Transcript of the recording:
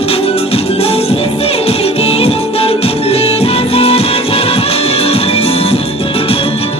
धरती से लेके अंबर तक मेरा सारा जहां।